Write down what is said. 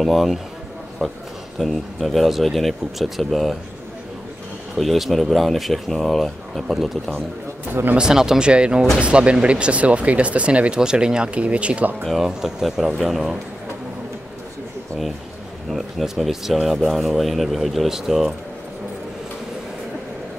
Golman, pak ten nevyrazil jediný puk před sebe. Chodili jsme do brány, všechno, ale nepadlo to tam. Shodneme se na tom, že jednou ze slabin byly přesilovky, kde jste si nevytvořili nějaký větší tlak. Jo, tak to je pravda, no. Oni hned jsme vystřelili na bránu, oni hned vyhodili z toho.